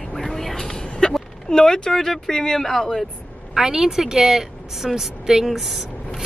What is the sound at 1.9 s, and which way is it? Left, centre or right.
Speech, centre.